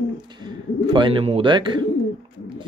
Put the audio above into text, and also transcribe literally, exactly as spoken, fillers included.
Fajny młódek.